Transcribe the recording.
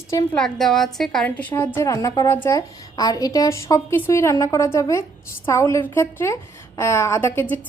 System plug দেওয়া আছে, কারেন্টের সাহায্যে রান্না করা যায়। আর এটা সব কিছুই রান্না করা যাবে। চাউলের ক্ষেত্রে আধা কেজি।